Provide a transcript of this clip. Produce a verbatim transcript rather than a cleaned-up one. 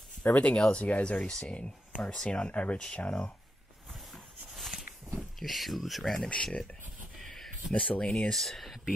Everything else you guys already seen or seen on Everett's channel. Just shoes, random shit. Miscellaneous.